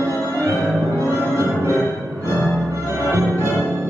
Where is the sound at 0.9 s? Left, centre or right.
Right.